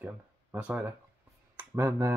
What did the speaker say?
Men så är det. Men.